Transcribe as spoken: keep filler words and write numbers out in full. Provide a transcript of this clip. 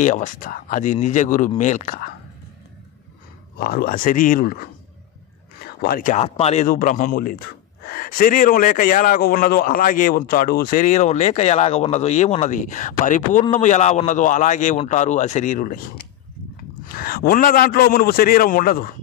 అవస్థ అది నిజగురు మేల్క. వారు అశరీరులు, వారికి ఆత్మ లేదు, బ్రహ్మము లేదు. శరీరం లేక ఎలాగ ఉన్నదో అలాగే ఉంటాడు. శరీరం లేక ఎలాగ ఉన్నదో ఏమున్నది, పరిపూర్ణము ఎలా ఉన్నదో అలాగే ఉంటారు అశరీరులై. ఉన్న దాంట్లో మునుపు శరీరం ఉండదు.